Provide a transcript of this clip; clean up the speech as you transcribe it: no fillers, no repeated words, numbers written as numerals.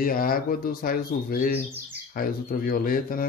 A água dos raios UV, raios ultravioleta, né?